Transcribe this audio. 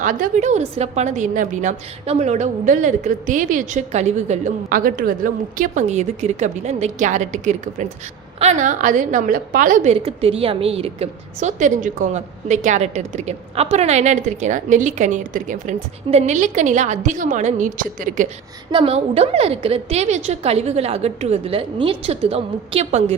அதை விட ஒரு சிறப்பானது என்ன அப்படின்னா, நம்மளோட உடலில் இருக்கிற தேவையற்ற கழிவுகளில் அகற்றுவதில் முக்கிய பங்கு எதுக்கு இருக்குது அப்படின்னா இந்த கேரட்டுக்கு இருக்குது ஃப்ரெண்ட்ஸ். ஆனால் அது நம்மளை பல பேருக்கு தெரியாமே இருக்குது. ஸோ தெரிஞ்சுக்கோங்க. இந்த கேரட் எடுத்திருக்கேன். அப்புறம் நான் என்ன எடுத்திருக்கேன்னா நெல்லிக்கனி எடுத்திருக்கேன் ஃப்ரெண்ட்ஸ். இந்த நெல்லிக்கனியில் அதிகமான நீர்ச்சத்து இருக்குது. நம்ம உடம்புல இருக்கிற தேவையற்ற கழிவுகளை அகற்றுவதில் நீர்ச்சத்து தான் முக்கிய பங்கு.